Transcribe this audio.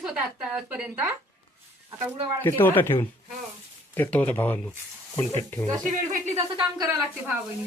होता आतापर्यंत. आता उडं वाळ. तिथं होता ठेवून. हो. तिथं होता भावांनो, कोणत्यात ठेवून. जशी वेळ भेटली तसं काम करावं लागते भाऊ बहिणी.